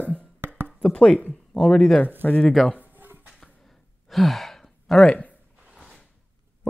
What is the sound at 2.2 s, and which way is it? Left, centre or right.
Speech, left.